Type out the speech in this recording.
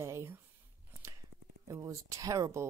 It was terrible.